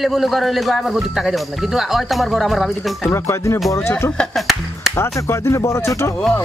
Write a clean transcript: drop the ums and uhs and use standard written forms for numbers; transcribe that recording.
মনে করো আমার বন্ধু টাকা দেবো না, কিন্তু হয়তো আমার বড় আমার ভাবি দিতে। তোমরা কয়দিনের বড় ছোট? আচ্ছা, কয়দিনের বড় ছোট?